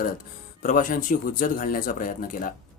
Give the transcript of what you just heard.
करत प्रवाशांची हुज्जत घालण्याचा प्रयत्न केला.